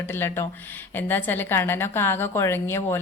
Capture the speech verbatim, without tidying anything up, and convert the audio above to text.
കേട്ടോ. എന്താ വെച്ചാൽ കണ്ണനൊക്കെ ആകെ കുഴങ്ങിയ പോലെ.